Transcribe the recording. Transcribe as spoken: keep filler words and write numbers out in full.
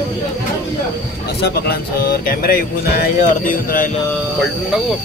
असा पकडा ना सर, कॅमेरा इकडून आहे, हे अर्ध येऊन राहिलं. पलटून टाकू.